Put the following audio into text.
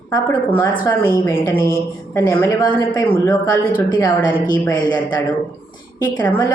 అప్పుడు కుమారస్వామి వెంటనే తన నెమలి వాహనంపై ముల్లోకాలను చుట్టి రావడానికి బయలుదేరతాడు. ఈ క్రమంలో